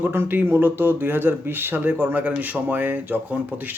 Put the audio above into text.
সংগঠনটি মূলত 2020 সালে করোনাকালীন সময়ে যখন প্রতিষ্ঠিত।